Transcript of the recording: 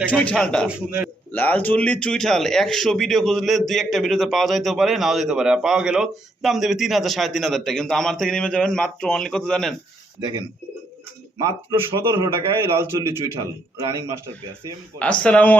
চুইঠালটা লাল চুল্লি চুইঠাল 100 ভিডিও খুঁজলে দুই একটা ভিডিওতে পাওয়া যেতে পারে, নাও যেতে পারে। আর পাওয়া গেলেও দাম দেবে 3000 3500 টাকা, কিন্তু আমার থেকে নেমে যাবেন মাত্র অনলি কত জানেন? দেখেন মাত্র 1700 টাকায় লাল চুল্লি চুইঠাল running master pair same. আসসালামু।